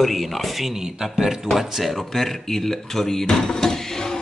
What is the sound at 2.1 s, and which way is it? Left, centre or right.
Speech, centre.